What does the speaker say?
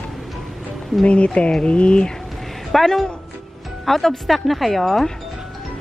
Mini Terry. Paano out of stock na kayo?